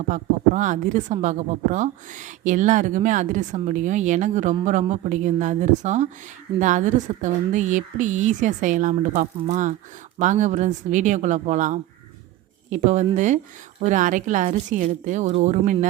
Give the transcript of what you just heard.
பார்க்க போகிறோம். அதிரசம் பார்க்க போகிறோம். எல்லாருக்குமே அதிரசம் பிடிக்கும். எனக்கு ரொம்ப ரொம்ப பிடிக்கும் இந்த அதிரசம். இந்த அதிரசத்தை வந்து எப்படி ஈஸியாக செய்யலாம்னு பார்ப்போமா? வாங்க ஃப்ரெண்ட்ஸ், வீடியோக்குள்ளே போகலாம். இப்போ வந்து ஒரு அரை கிலோ அரிசி எடுத்து ஒரு மணி நேரம்.